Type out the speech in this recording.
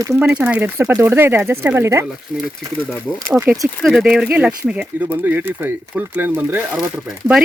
ತುಂಬಾನೇ ಚೆನ್ನಾಗಿದೆ. ಸ್ವಲ್ಪ ದೊಡ್ಡದೇ ಇದೆ, ಅಡ್ಜಸ್ಟಬಲ್ ಇದೆ. ಲಕ್ಷ್ಮಿಗೆ ಚಿಕ್ಕದು ಡಾಬು. ಓಕೆ, ಚಿಕ್ಕದು ದೇವ್ರಿಗೆ, ಲಕ್ಷ್ಮಿಗೆ. ಇದು ಬಂದು 85. ಫುಲ್ ಪ್ಲೇನ್ ಬಂದ್ರೆ 60 ರೂಪಾಯಿ. ಬರೀ.